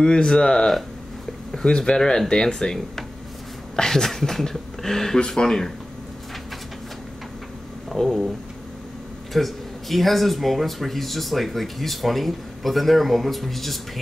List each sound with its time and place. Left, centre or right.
0.0 s speech: centre
7.9 s speech: centre
9.3 s speech: centre